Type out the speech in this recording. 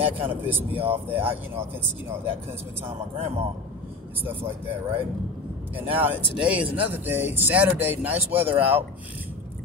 That kind of pissed me off that I couldn't spend time with my grandma and stuff like that, right? And now today is another day, Saturday, nice weather out.